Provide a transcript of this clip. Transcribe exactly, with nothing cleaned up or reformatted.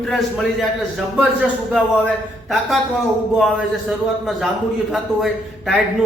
Nutrients મળી જાય એટલે જબરજસ્ત ઉગાવો આવે, તાકાતવાળો ઉગો આવે છે. શરૂઆતમાં જાંબુડિયું થતું હોય, ટાઈટનું.